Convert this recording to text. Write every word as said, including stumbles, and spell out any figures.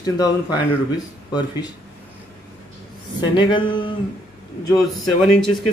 Sixteen thousand five hundred rupees per fish. Senegal जो seven inches के।